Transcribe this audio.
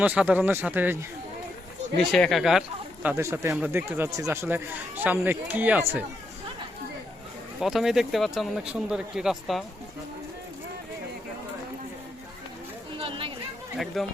সাধারণের সাথে মিশে একাকার, তাদের সাথে আমরা দেখতে যাচ্ছি যে আসলে সামনে কি আছে। প্রথমেই দেখতে পাচ্ছেন অনেক সুন্দর একটি রাস্তা, একদম।